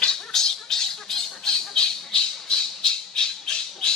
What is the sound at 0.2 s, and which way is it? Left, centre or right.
Squawk, centre.